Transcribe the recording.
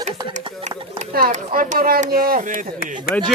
Tak, oboranie. Będzie.